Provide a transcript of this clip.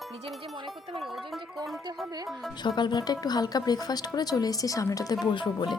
নিজে নিজে মনে করতাম ওজন যে কমতে হবে। সকালবেলাটা একটু হালকা ব্রেকফাস্ট করে চলে এসেছি সামনেটাতে বসবো বলে।